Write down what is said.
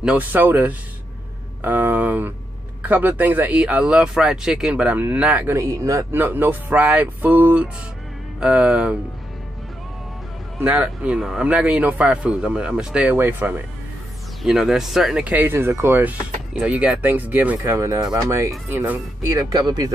No sodas. Couple of things I eat. I love fried chicken, but I'm not going to eat no fried foods. Not, you know, I'm not going to eat no fried foods. I'm going to stay away from it. You know, there's certain occasions, of course, you know, you got Thanksgiving coming up. I might, you know, eat a couple of pieces.